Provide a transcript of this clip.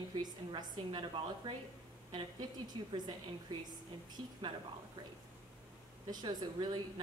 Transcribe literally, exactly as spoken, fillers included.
Increase in resting metabolic rate and a fifty-two percent increase in peak metabolic rate. This shows a really